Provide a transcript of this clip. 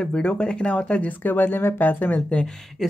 Video को देखना होता है जिसके बदले में पैसे मिलते हैं।